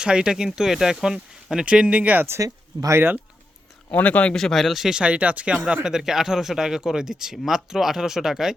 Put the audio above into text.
শাড়িটা কিন্তু এটা এখন মানে ট্রেন্ডিংয়ে আছে, ভাইরাল, অনেক অনেক বেশি ভাইরাল। সেই শাড়িটা আজকে আমরা আপনাদেরকে 1800 টাকা করে দিচ্ছি, মাত্র 1800 টাকায়।